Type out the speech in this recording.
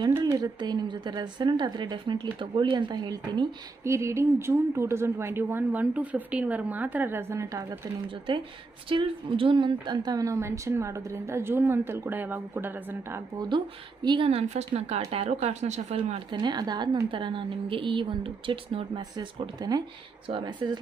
General ಇರುತ್ತೆ, ನಿಮ್ಮ ಜೊತೆ ರೆಸನೆಂಟ್ ಆದರೆ ಡೆಫಿನೆಟ್ಲಿ ತಗೊಳ್ಳಿ ಅಂತ ಹೇಳ್ತೀನಿ. ಈ reading June 2021 1 to 15ವರೆಗೆ ಮಾತ್ರ ರೆಸನೆಟ್ ಆಗುತ್ತೆ ನಿಮ್ಮ ಜೊತೆ. Still June month ಅಂತ ನಾವು ಮೆನ್ಷನ್ ಮಾಡೋದ್ರಿಂದ ಜೂನ್ ಮಂತಲ್ಲಿ ಕೂಡ ಯಾವಾಗೂ ಕೂಡ ರೆಸನೆಟ್ ಆಗ್ಬೋದು. ಈಗ ನಾನು ಫಸ್ಟ್ ನಾನು ಟ್ಯಾರೋ ಕಾರ್ಡ್ಸ್ನ ಶಫಲ್ ಮಾಡ್ತೇನೆ. ಅದಾದ ನಂತರ ನಾನು ನಿಮಗೆ ಈ ಒಂದು chits note messages ಕೊಡ್ತೇನೆ. ಸೊ ಆ ಮೆಸೇಜಸ್.